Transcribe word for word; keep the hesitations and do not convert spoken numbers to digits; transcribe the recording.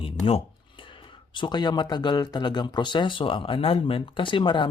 Ninyo. So kaya matagal talagang proseso ang annulment kasi marami.